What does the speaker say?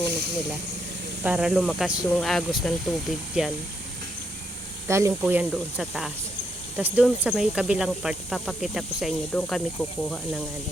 Nila para lumakas yung agos ng tubig dyan. Galing po yan doon sa taas. Tapos doon sa may kabilang part, papakita ko sa inyo, doon kami kukuha ng ano.